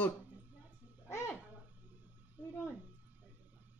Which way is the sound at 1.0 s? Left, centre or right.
Left.